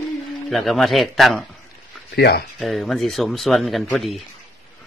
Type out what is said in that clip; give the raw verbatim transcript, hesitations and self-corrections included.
แล้วก็มาแทกตั้ง เพี่ย เออ มันสิสมส่วนกันพอดี